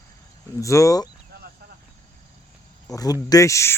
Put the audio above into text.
जो हृद्देश.